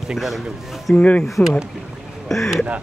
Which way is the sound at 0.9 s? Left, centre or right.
Left.